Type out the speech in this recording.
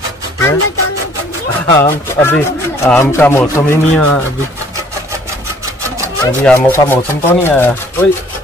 आम अभी आम का मौसम ही नहीं है अभी, अभी आमों का मौसम तो नहीं आया। ओए।